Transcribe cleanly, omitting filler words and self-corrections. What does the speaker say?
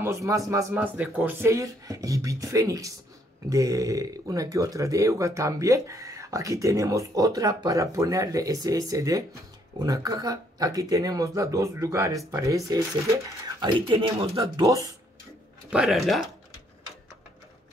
Más de Corsair y Bitfenix, de una que otra de Euga también. Aquí tenemos otra para ponerle SSD, una caja. Aquí tenemos los dos lugares para SSD. Ahí tenemos las dos para la